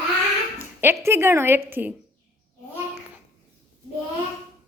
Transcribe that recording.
એકથી ગણો, એકથી. 1, 2.